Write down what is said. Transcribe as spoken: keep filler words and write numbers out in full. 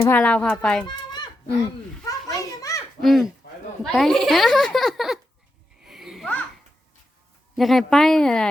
พาเราพาไป อืม อืม ไป อยากให้ไปอะไร.